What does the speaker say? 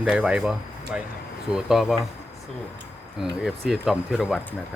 ได้ไหวบ่ ไหวครับ สู้ต่อบ่ สู้ FC ต้อมธีรวัฒน์นะค